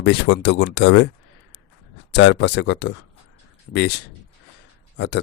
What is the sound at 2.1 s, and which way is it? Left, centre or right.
Speech, left.